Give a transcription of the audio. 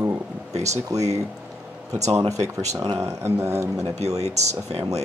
Basically puts on a fake persona and then manipulates a family.